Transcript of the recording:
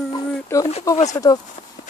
Don't over sort of.